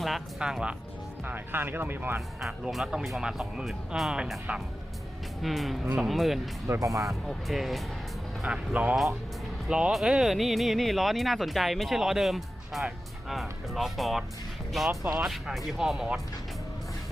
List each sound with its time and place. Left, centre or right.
0.0 s speech: centre
1.2 s speech: right
2.4 s speech: centre
6.7 s speech: right
7.3 s speech: centre
8.4 s speech: centre